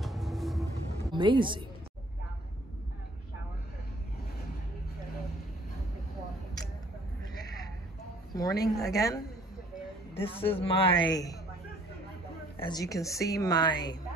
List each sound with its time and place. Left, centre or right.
0.0 s music: centre
1.1 s speech: centre
7.4 s a sound: centre
8.4 s a woman's voice: centre
12.5 s a woman's voice: centre